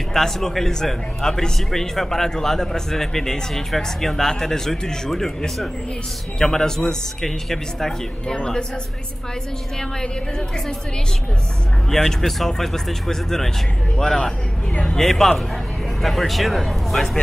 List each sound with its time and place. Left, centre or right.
0.1 s speech: centre
6.4 s speech: centre
8.4 s speech: left
9.8 s speech: centre
11.9 s speech: centre